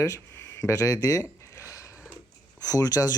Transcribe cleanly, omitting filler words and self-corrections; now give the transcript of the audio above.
Battery দিয়ে ফুল charge.